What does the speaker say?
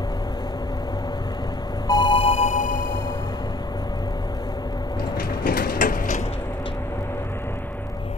(no speech)